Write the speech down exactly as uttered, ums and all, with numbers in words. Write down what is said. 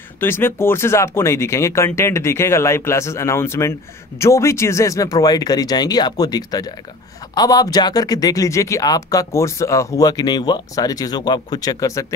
तो इसमें कोर्सेज आपको नहीं दिखेंगे, कंटेंट दिखेगा, live classes, announcement, जो भी चीज़ें इसमें प्रोवाइड करी जाएंगी आपको दिखता जाएगा। अब आप जाकर के देख लीजिए कि आपका कोर्स हुआ कि नहीं हुआ, सारी चीज़ों को आप खुद चेक कर सकते हैं।